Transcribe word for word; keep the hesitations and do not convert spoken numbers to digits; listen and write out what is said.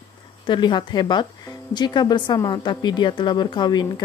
Terlihat hebat jika bersama, tapi dia telah berkahwin.